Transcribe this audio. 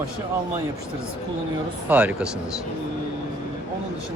Alman yapıştırıcısı kullanıyoruz. Harikasınız. Onun dışında